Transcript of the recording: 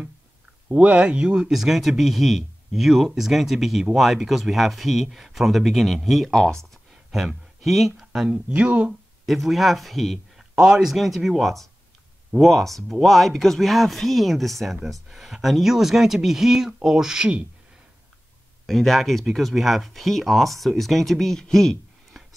Where you is going to be he. You is going to be he. Why? Because we have he from the beginning. He asked him. He and you, if we have he, are is going to be what? Was. Why? Because we have he in this sentence. And you is going to be he or she. In that case, because we have he asked, so it's going to be he.